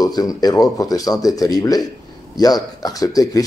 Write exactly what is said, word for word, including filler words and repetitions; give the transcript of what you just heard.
Un error protestante terrible. Ya acepté Cristo.